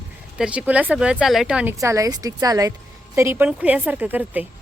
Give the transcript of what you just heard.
तर चिकूला सगळं चालू आहे, टॉनिक चालू आहे, स्टिक चालू आहेत, तरी पण खुळ्यासारखं करते.